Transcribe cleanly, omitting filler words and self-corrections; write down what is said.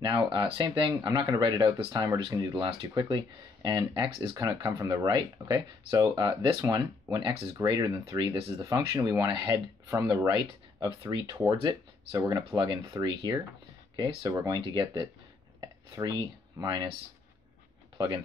Now, same thing, I'm not going to write it out this time, we're just going to do the last two quickly. And x is going to come from the right, okay? So this one, when x is greater than 3, this is the function. We want to head from the right of 3 towards it. So we're going to plug in 3 here. Okay, so we're going to get that 3 minus, plug in